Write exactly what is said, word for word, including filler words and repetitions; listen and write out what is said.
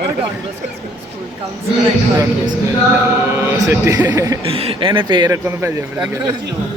Don Bosco school school കൗൺസിലറായിട്ട് work ചെയ്യുന്നു. ഓ, set. എങ്ങനെ പേരൊക്കെ ഒന്ന് പരിചയപ്പെടുത്തിക്കാം.